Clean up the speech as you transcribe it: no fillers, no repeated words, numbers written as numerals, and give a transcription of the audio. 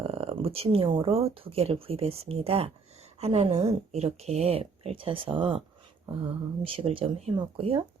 무침용으로 두 개를 구입했습니다. 하나는 이렇게 펼쳐서 음식을 좀 해 먹고요.